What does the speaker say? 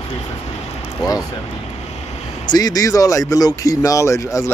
350, 370. See, these are like the little key knowledge as